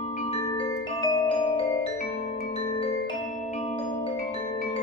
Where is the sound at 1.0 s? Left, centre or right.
Centre.